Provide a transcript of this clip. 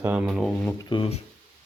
Təmin olunubdur.